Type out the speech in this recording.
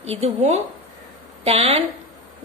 இதுவும் tan.